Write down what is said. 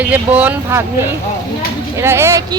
এই যে বোন ভাগ্নি এরা, এ কি।